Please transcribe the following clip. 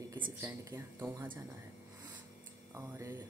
किसी फ्रेंड के यहाँ, तो वहाँ जाना है। और।